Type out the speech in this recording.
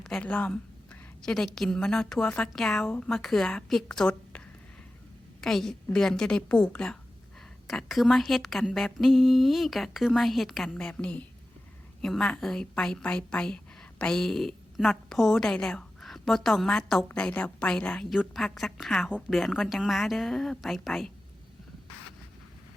แวดล้อม จะได้กินบ่เนาะ ถั่วฝักยาว มะเขือ พริกสด ใกล้เดือนจะได้ปลูกแล้ว กะคือมาเฮ็ดกันแบบนี้ กะคือมาเฮ็ดกันแบบนี้ หิมะเอ๋ย ไป ไป ไป ไปนอร์ทโพลได้แล้ว บ่ต้องมาตกได้แล้ว ไปละ หยุดพักสัก 5-6 เดือนก่อนจั่งมาเด้อ ไป ไป